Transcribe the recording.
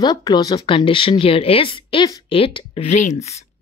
Adverb clause of condition here is if it rains.